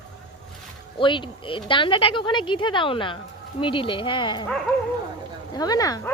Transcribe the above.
ওই ডান্ডাটাকে ওখানে গিঁথে দাও না মিডিলে। হ্যাঁ, হবে না।